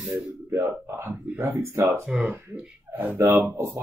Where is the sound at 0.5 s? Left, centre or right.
Right.